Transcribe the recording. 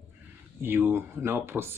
You now proceed.